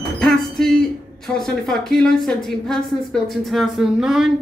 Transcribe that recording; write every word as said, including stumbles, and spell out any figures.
Capacity twelve seventy-five kilos, seventeen persons, built in two thousand nine.